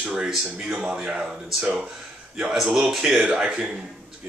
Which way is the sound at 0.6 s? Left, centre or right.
Right.